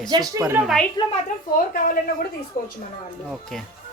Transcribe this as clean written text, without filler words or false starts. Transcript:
Just ఇందులో white లో మాత్రం 4 కావాలన్నా కూడా తీసుకోవచ్చు మన వాళ్ళు. ఓకే.